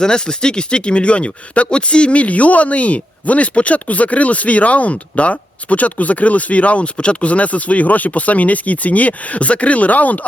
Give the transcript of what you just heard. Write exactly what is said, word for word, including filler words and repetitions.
Занесли стільки, стільки мільйонів. Так оці мільйони! Вони спочатку закрили свій раунд, да? Спочатку закрили свій раунд, спочатку занесли свої гроші по самій низькій ціні, закрили раунд.